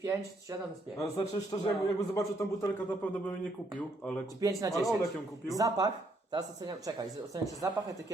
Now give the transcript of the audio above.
5, 7 to jest 5. No, znaczy szczerze, jakby zobaczył tą butelkę, to na pewno bym jej nie kupił, ale 5 na 10. Ale Olek ją kupił. Zapach, teraz oceniam, czekaj, oceniam się zapach, etykietę.